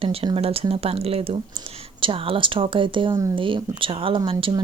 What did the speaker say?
Tension పడాల్సిన పని లేదు. చాలా స్టాక్ అయితే ఉంది. చాలా మంచి.